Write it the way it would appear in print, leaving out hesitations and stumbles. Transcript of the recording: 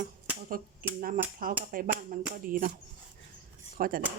เขาก็กินน้ำมะพร้าวก็ไปบ้างมันก็ดีเนาะ เขาจะได้